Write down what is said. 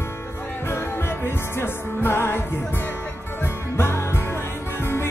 Maybe it's just my game, my playing.